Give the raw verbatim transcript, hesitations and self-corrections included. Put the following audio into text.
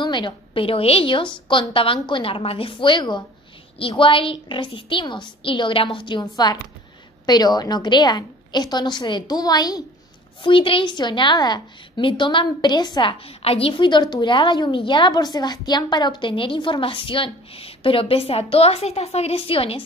Número, pero ellos contaban con armas de fuego. Igual resistimos y logramos triunfar. Pero no crean, esto no se detuvo ahí. Fui traicionada, me toman presa, allí fui torturada y humillada por Sebastián para obtener información. Pero pese a todas estas agresiones,